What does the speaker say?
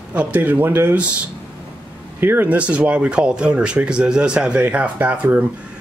Updated windows here, and this is why we call it the owner suite, because it does have a half bathroom.